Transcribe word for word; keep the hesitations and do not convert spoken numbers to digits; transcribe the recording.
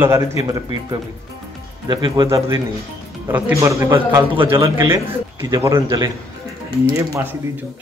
लगा रही थी मेरे पीठ पे भी, जबकि कोई दर्द ही नहीं है, रत्ती भर बस फालतू का जलन के लिए कि जबरन जले। ये मासी दी।